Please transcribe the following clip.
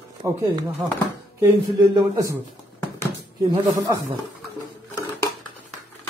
او كاين، ها كاين في اللون الأسود، كاين هذا في الأخضر.